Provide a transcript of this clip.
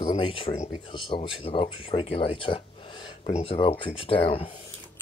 For the metering, because obviously the voltage regulator brings the voltage down.